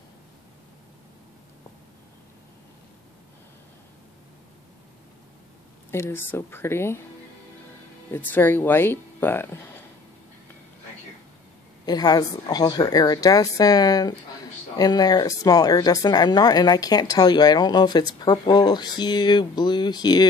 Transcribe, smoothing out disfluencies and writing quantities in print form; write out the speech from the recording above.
It is so pretty. It's very white, but it has all her iridescent in there, small iridescent. I'm not, and I can't tell you, I don't know if it's purple hue, blue hue.